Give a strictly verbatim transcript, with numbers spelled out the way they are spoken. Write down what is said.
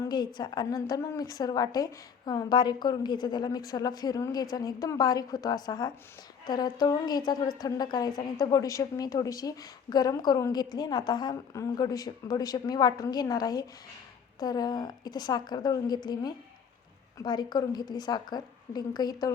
घ्यायचा आणि नंतर मग मिक्सर वाटे बारीक करून घ्यायचं, त्याला मिक्सरला फिरवून घ्यायचं आणि एकदम बारीक होतो असा हा. तर तळून घ्यायचा, थोडं थंड करायचा. आणि तर बडीशेप मी थोडीशी गरम करून घेतली आणि आता हा गडीशेप बडीशेप मी वाटून घेणार आहे. तर इथे साखर दळून घेतली मी, बारीक करून घेतली साखर, डिंकही तळून.